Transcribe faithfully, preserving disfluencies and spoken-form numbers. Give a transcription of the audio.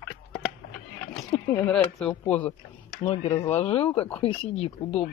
Мне нравится его поза. Ноги разложил, такой сидит, удобно.